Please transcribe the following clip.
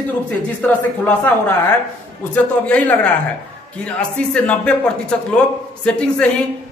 रूप से जिस तरह से खुलासा हो रहा है उससे तो अब यही लग रहा है कि 80 से 90% लोग सेटिंग से ही।